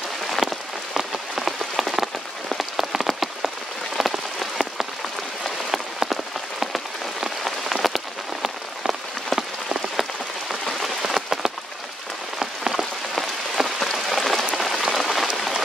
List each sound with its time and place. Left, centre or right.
0.3 s rain on surface: centre
11.1 s rain on surface: centre